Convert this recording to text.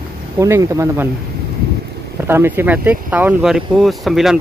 Kuning teman-teman. Bertransmisi matic tahun 2019.